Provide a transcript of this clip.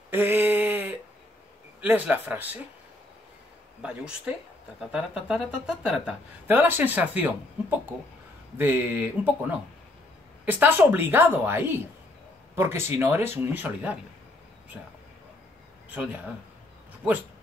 Lees la frase, vaya usted, ta, ta, ta, ta, ta, ta, ta, ta, ta. Te da la sensación, un poco, de... Un poco no. Estás obligado a ir, porque si no eres un insolidario. O sea, eso ya, por supuesto.